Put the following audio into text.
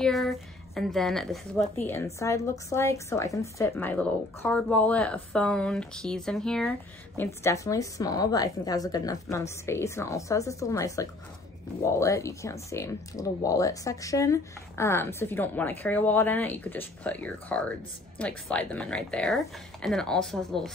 Here. And then this is what the inside looks like. So I can fit my little card wallet, a phone, keys in here. I mean, it's definitely small, but I think that has a good enough amount of space. And it also has this little nice like wallet, you can't see, little wallet section. So if you don't want to carry a wallet in it, you could just put your cards, like slide them in right there. And then it also has a little